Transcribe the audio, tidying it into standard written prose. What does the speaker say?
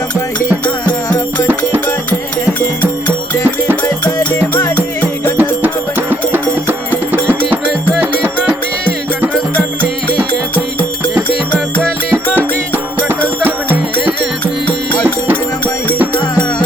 महिना पदी पदे देवी बैसली माझी घटस्थापनेशी. देवी बसली माझी घटस्थापनेसी, देवी बसली माझी घटस्थापनेसी. अश्विन महिना.